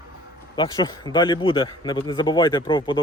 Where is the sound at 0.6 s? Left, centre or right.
Centre.